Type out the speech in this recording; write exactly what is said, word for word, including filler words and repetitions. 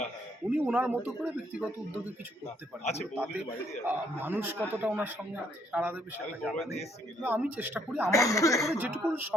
উনি ওনার মতো করে ব্যক্তিগত উদ্যোগে কিছু করতে পারেন, কিন্তু তাতে আহ, মানুষ কতটা ওনার সঙ্গে সাড়া দেবে সেটা জানা নেই। তবে আমি চেষ্টা করি আমার মতো করে যেটুকু।